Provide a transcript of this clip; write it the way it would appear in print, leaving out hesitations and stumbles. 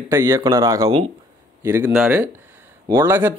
திட்ட இயக்குநராகவும் இருந்தார். உலக.